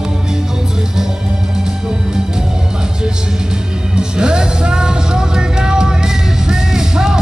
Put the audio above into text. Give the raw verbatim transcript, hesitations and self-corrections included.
全场手举高，一起唱。